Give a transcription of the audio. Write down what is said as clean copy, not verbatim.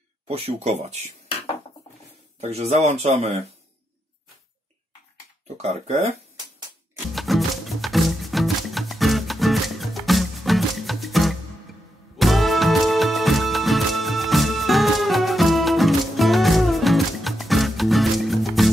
posiłkować. Także załączamy tokarkę.